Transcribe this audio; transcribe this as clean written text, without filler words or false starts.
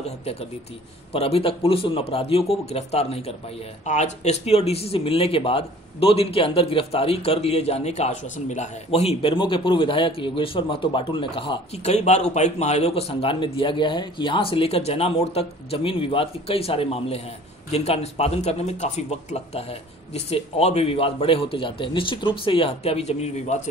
हत्या कर दी थी, पर अभी तक पुलिस उन अपराधियों को गिरफ्तार नहीं कर पाई है। आज एसपी और डीसी से मिलने के बाद 2 दिन के अंदर गिरफ्तारी कर लिए जाने का आश्वासन मिला है। वहीं बेरमो के पूर्व विधायक योगेश्वर महतो बाटुल ने कहा कि कई बार उपायुक्त महादेव को संज्ञान में दिया गया है कि यहां से लेकर जैना मोड़ तक जमीन विवाद के कई सारे मामले हैं, जिनका निष्पादन करने में काफी वक्त लगता है, जिससे और भी विवाद बड़े होते जाते हैं। निश्चित रूप से यह हत्या भी जमीन विवाद से।